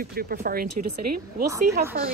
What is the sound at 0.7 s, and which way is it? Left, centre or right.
Speech, right.